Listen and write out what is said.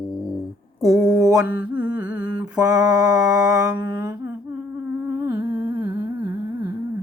ควรฟัง